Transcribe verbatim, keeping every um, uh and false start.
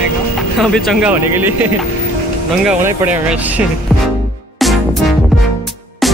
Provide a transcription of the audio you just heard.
अभी चंगा होने के लिए नंगा होना ही पड़ेगा गाइस।